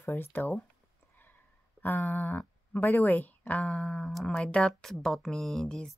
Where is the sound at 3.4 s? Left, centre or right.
Left; by 5.7 s centre.